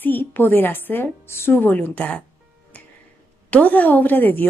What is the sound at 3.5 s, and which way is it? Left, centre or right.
Speech, left.